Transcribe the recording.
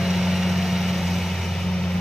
(no speech)